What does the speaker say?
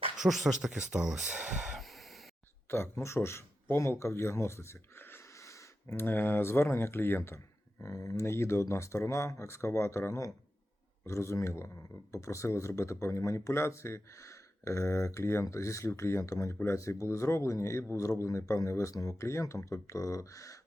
Що ж все ж таки сталося? Так, ну що ж, помилка в діагностиці. Звернення клієнта. Не їде одна сторона екскаватора. Ну, зрозуміло. Попросили зробити певні маніпуляції. Клієнт, зі слів клієнта, маніпуляції були зроблені, і був зроблений певний висновок клієнтом, тобто.